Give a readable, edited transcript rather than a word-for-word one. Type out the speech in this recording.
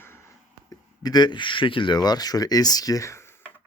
Bir de şu şekilde var. Şöyle eski.